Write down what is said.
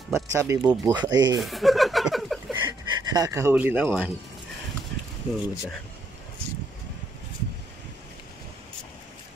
Ba't sabi bubo? Eh, kakahuli naman. Puta.